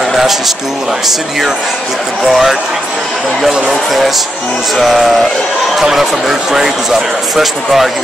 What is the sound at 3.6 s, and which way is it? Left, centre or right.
Speech, centre.